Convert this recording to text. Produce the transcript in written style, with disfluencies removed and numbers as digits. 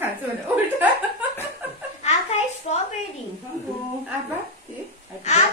खान्छु भने उल्टा। I खाइ स्ट्रबेरी। आपा के?